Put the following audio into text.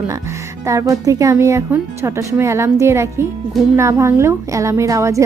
না। তারপর থেকে আমি এখন 6টার সময় অ্যালার্ম দিয়ে রাখি, ঘুম না ভাঙলেও অ্যালার্মের আওয়াজে।